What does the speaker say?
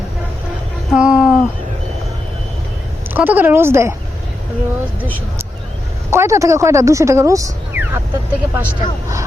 ও, কত করে রোজ দেয়? রোজ 200। কয়টা থেকে কয়টা 200 টাকা রোজ? 8টার থেকে 5টা।